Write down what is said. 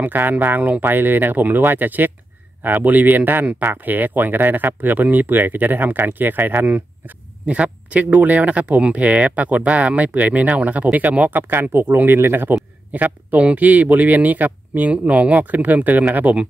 ทำการวางลงไปเลยนะครับผมหรือว่าจะเช็ค บริเวณด้านปากแผลก่อนก็ได้นะครับเผื่อมันมีเปื่อยก็จะได้ทำการเคลียร์ไขทัน นี่ครับเช็คดูแล้วนะครับผมแผลปรากฏว่าไม่เปื่อยไม่เน่านะครับผมนี่ก็เหมาะกับการปลูกลงดินเลยนะครับผมนี่ครับตรงที่บริเวณนี้ครับมีหน่องอกขึ้นเพิ่มเติมนะครับผม